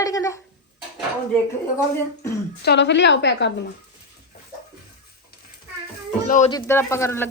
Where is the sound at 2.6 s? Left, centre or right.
Left.